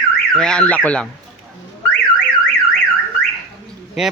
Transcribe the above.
Kaya unlock ko lang. Ngayon,